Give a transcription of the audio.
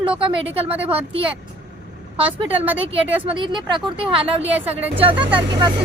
लोक मेडिकलमध्ये भरती आहेत, हॉस्पिटलमध्ये, केटीएसमध्ये. इथली प्रकृती हालवली आहे सगळ्यांची. 14 तारखेपासून.